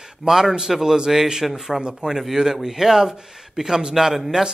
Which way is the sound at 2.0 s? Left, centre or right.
Right.